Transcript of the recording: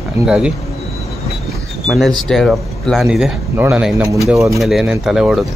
ಹಂಗಾಗಿ ಮನೇಲಿ ಸ್ಟೇ ಆಗೋ ಪ್ಲ್ಯಾನ್ ಇದೆ. ನೋಡೋಣ ಇನ್ನು ಮುಂದೆ ಹೋದ್ಮೇಲೆ ಏನೇನು ತಲೆ ಓಡುತ್ತೆ.